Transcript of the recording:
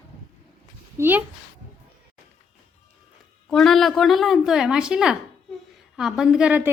ये. कोणाला कोणाला आणतोय? माशीला? हा, बंद करा ते.